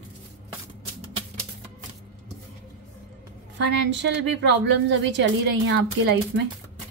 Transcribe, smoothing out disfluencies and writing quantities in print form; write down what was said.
Financial भी problems अभी चल ही रही हैं आपकी लाइफ में।